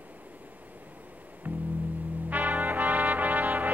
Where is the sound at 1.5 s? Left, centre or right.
Right.